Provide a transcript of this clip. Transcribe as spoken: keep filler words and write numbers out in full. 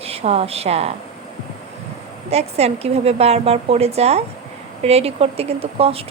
শসা। দেখছেন কিভাবে বারবার পড়ে যায়, রেডি করতে কিন্তু কষ্ট।